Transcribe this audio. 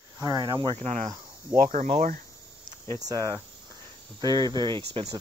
All right, I'm working on a Walker mower. It's a very, very expensive.